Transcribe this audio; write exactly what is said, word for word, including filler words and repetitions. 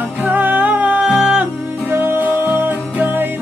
Hanggang kailan?